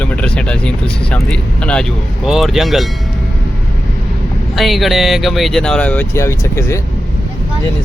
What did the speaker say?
Kilometre સેટા છીએ તુલસીશ્યામથી. અને આ જુઓ, ઘોર જંગલ. અહીં ગણે ગમે એ જનાવર આવે, વચ્ચે આવી શકે છે જેની.